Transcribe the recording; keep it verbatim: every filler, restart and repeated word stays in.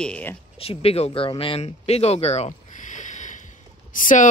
Yeah, she big old girl, man. Big old girl. So.